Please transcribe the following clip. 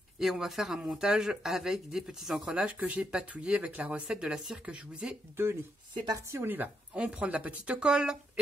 Et on va faire un montage avec des petits engrenages que j'ai patouillés avec la recette de la cire que je vous ai donnée. C'est parti, on y va. On prend de la petite colle.